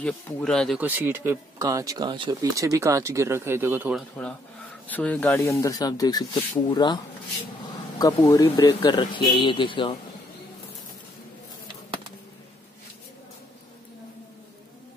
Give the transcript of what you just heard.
ये पूरा देखो सीट पे कांच कांच है, पीछे भी कांच गिर रखा है देखो थोड़ा थोड़ा। सो ये गाड़ी अंदर से आप देख सकते हैं पूरा का पूरी ब्रेक कर रखी है, ये देखिए आप।